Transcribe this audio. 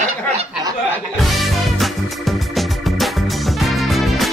(no speech)